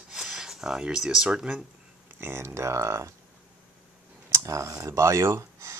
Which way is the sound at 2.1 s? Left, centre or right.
Right.